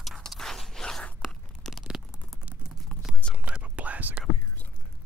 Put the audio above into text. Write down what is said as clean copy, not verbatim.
It's like some type of plastic up here or something.